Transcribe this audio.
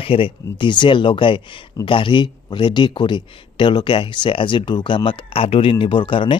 DJ লগাই গাড়ী ready কৰি তেওঁলোকে আহিছে আজি দুৰ্গা মাক আদৰি নিবৰ কাৰণে।